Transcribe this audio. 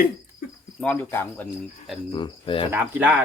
นอนอยู่กลางอัน เป็นหยัง สนามกีฬา